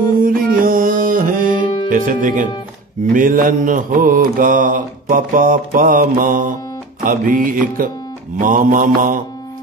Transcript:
दूरियां हैं। फिर से देखें, मिलन होगा पपा पा माँ, अभी एक मामा माँ।